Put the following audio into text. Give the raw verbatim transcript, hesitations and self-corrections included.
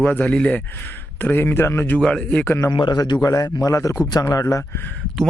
सुरुवात झालेली आहे. तर हे मित्रांनो, जुगाड एक नंबर असा जुगाड आहे. मला तर खूप चांगला वाटला. तुम्हाला.